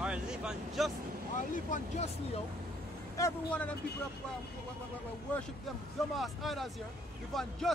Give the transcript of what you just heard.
Or live unjustly. Or live unjustly, yo. Every one of them people who worship them dumbass idols here live unjustly.